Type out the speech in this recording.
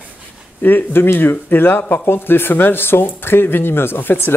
Et de milieu. Et là, par contre, les femelles sont très venimeuses. En fait, c'est